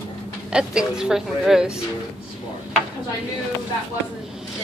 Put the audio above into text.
That thing's freaking gross. Because I knew that wasn't.